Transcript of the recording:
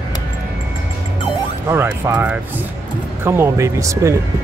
All right, fives. Come on, baby, spin it.